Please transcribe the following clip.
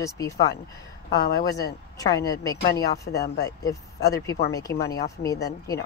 Just be fun. I wasn't trying to make money off of them, but if other people are making money off of me, then, you know.